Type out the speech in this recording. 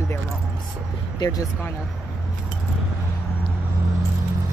Their rooms. They're just gonna.